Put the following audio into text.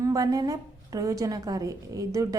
ತುಂಬಾ ಪ್ರಯೋಜನಕಾರಿ ಇದು.